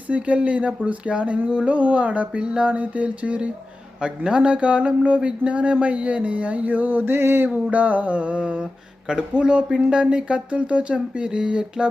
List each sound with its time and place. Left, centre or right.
0.1 s speech: right
7.5 s speech: right